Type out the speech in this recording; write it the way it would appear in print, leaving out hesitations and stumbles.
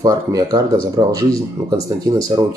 Инфаркт миокарда забрал жизнь у Константина Сорокина.